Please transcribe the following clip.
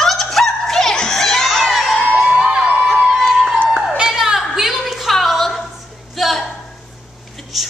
The Purple Kids! And we will be called the